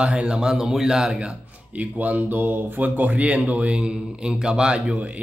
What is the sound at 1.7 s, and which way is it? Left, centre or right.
Speech, right.